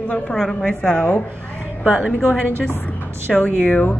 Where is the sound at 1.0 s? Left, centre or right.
Left.